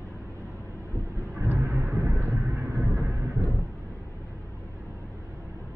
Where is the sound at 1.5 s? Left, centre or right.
Right.